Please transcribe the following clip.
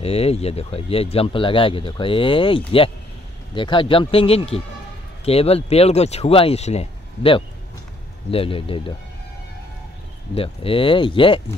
ए ये देखो, ये जंप लगा के देखो, ए ये देखा जंपिंग इनकी, केवल पेड़ को छुआ इसने। देखो ले ले ले ले ले, ए ये।